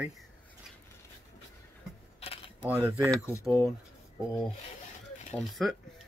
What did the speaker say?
Either vehicle borne or on foot.